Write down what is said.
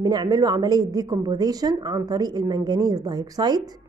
بنعمله عملية decomposition عن طريق ال manganese dioxide.